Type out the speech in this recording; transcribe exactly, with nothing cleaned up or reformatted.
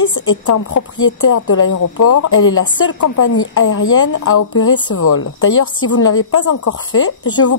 Étant propriétaire de l'aéroport, elle est la seule compagnie aérienne à opérer ce vol. D'ailleurs, si vous ne l'avez pas encore fait, je vous